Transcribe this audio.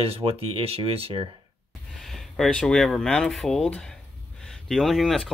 Is what the issue is here. All right, so we have our manifold. The only thing that's